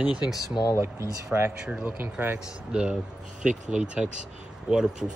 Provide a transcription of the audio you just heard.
Anything small like these fractured looking cracks, the thick latex waterproof.